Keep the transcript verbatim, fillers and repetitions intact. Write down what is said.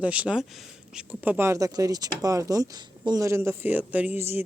Arkadaşlar. Şu kupa bardakları için pardon. Bunların da fiyatları yüz yedi.